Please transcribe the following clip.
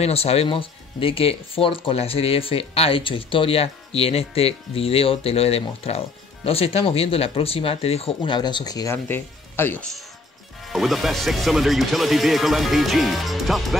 Menos sabemos de que Ford con la serie F ha hecho historia y en este video te lo he demostrado. Nos estamos viendo la próxima, te dejo un abrazo gigante. Adiós. With the best six-cylinder utility vehicle MPG. Tough.